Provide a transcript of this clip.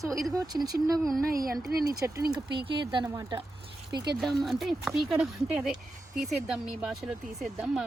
So ఇదిగో చిన్న చిన్నవి ఉన్నాయి. అంటే నేను ఈ చెట్టుని ఇంకా పీకేద్దాం అనమాట. పీకేద్దాం అంటే పీకడం అంటే అదే తీసేద్దాం, మీ భాషలో తీసేద్దాం. మా